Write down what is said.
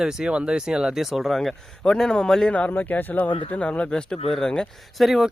விஷயம் வந்த விஷயம் எல்லாத்தையும் சொல்கிறாங்க. உடனே நம்ம மல்லியை நார்மலாக கேஷுவலாக வந்துட்டு நார்மலாக பேசிட்டு போயிடுறாங்க. சரி.